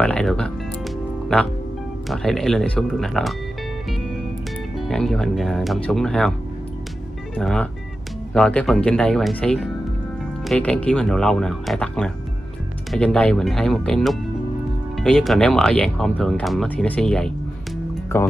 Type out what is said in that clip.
Lại được á. Đó, có thể để lên để xuống được nè. Đó, gắn vô hình đâm súng đó, thấy không? Đó. Rồi cái phần trên đây các bạn thấy cái cán kiếm hình đầu lâu nào, hải tặc nè. Ở trên đây mình thấy một cái nút. Thứ nhất là nếu mà ở dạng form thường cầm thì nó sẽ như vậy. Còn